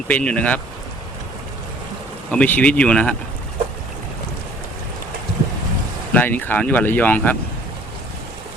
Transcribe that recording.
เป็นอยู่นะครับ เขามีชีวิตอยู่นะฮะ ลายหินขาวจังหวัดระยองครับ